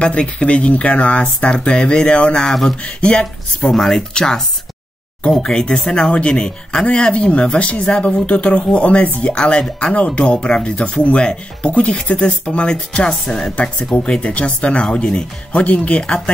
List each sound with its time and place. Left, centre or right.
0.0 s speech: left
1.7 s speech: centre
2.4 s speech: centre
2.8 s speech: centre
3.6 s speech: centre
5.4 s speech: centre; by 9.2 s left
9.2 s speech: centre